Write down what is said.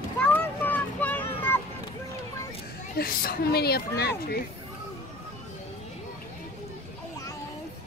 There's so many up in that tree.